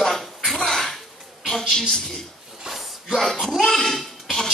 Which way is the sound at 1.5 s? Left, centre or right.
Centre.